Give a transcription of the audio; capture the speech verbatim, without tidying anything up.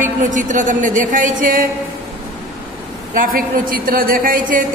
ટ્રાફિકનું ચિત્ર તમને દેખાય છે? ટ્રાફિકનું ચિત્ર દેખાય છે.